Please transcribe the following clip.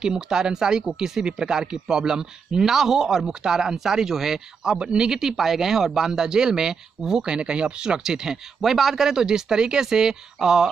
कि मुख्तार अंसारी को किसी भी प्रकार की प्रॉब्लम ना हो और मुख्तार अंसारी जो है अब निगेटिव पाए गए हैं और बांदा जेल में वो कहीं ना कहीं अब सुरक्षित हैं। वही बात करें तो जिस तरीके से